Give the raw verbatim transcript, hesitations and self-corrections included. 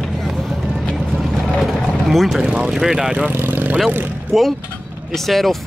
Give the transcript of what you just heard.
Muito animal, de verdade, ó. Olha o quão esse aerofoil.